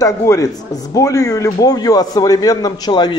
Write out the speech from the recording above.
Пифагорец. С болью и любовью о современном человеке.